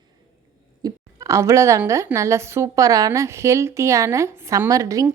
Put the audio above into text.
அவ்வளோதாங்க, நல்லா சூப்பரான ஹெல்த்தியான சம்மர் ட்ரிங்க்.